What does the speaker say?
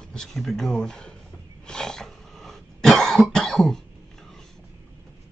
Let's keep it going.